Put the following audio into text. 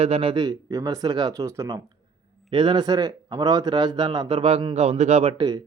లేదనేది విమర్శలుగా చూస్తున్నాం. ఏదైనా సరే అమరావతి రాజధానిలో అంతర్భాగంగా ఉంది కాబట్టి.